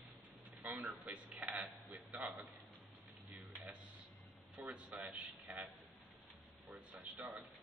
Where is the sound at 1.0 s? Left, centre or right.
Right.